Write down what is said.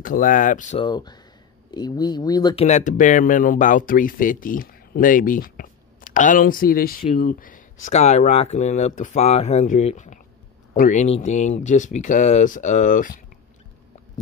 Collab. So we looking at the bare minimum about 350 maybe. I don't see this shoe skyrocketing up to 500 or anything just because of